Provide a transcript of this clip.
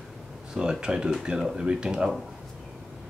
So I try to get everything out.